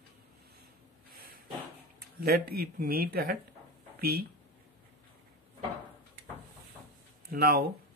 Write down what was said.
Let it meet at P. Now